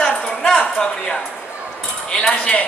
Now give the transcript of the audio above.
Tornà a Fabriano. E la gente.